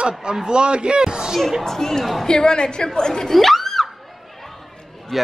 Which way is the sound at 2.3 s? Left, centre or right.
Left.